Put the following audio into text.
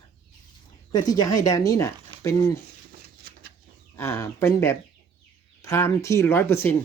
เพื่อที่จะให้แดนนี้น่ะเป็นแบบ prime ที่100%